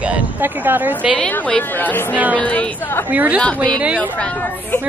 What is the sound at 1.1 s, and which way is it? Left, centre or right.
Speech, left.